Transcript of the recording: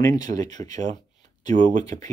Into literature, do a Wikipedia.